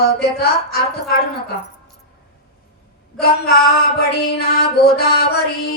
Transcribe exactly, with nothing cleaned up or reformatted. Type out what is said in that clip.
त्याचा अर्थ काढू नका. गंगा बडीना गोदावरी.